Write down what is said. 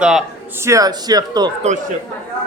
Да. Ще хто ще?